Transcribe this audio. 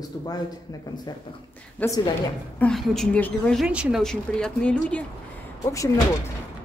Выступают на концертах. До свидания. Очень вежливая женщина, очень приятные люди. В общем, народ.